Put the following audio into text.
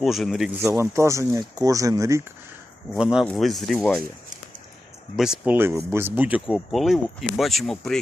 Кожен рік завантаження, кожен рік вона визріває. Без поливу, без будь-якого поливу. І бачимо, при